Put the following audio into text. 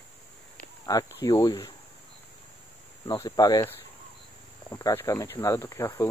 Aqui hoje não se parece com praticamente nada do que já foi.